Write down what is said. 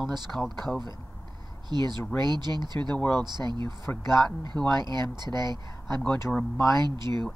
Illness called COVID. He is raging through the world saying, "You've forgotten who I am today. I'm going to remind you.